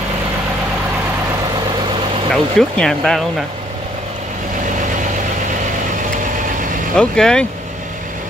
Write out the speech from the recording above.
Đậu trước nhà người ta luôn nè. Ok.